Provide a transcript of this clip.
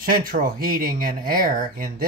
Central heating and air in this.